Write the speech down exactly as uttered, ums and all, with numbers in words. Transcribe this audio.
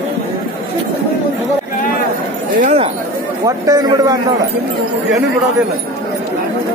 ಹೇಳ ಒಟ್ಟೆ ಏನು ಬಿಡಬೇಡ ನೋಡ, ಏನು ಬಿಡೋದಿಲ್ಲ.